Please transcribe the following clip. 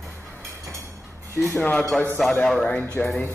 Hughes and I both started our own journey.